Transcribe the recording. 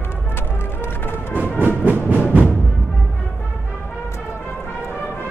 (no speech)